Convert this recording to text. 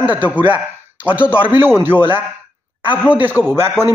नि त त्यो कुरा, अझ दर्बिलो हुन्थ्यो होला। आफ्नो देशको भूभाग पनि।